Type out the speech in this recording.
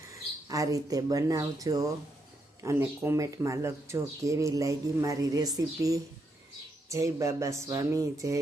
આ રીતે બનાવજો અને કોમેન્ટમાં લખજો કેવી લાગી મારી રેસીપી. જય બાબા સ્વામી, જય.